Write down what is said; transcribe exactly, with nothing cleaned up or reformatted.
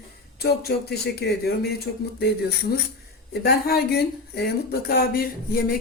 Çok çok teşekkür ediyorum. Beni çok mutlu ediyorsunuz. Ben her gün mutlaka bir yemek